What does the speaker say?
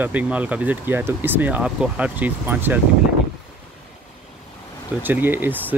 Shopping mall का visit किया है तो इसमें आपको हर चीज़ 5 रियाल की मिलेगी। तो चलिए इस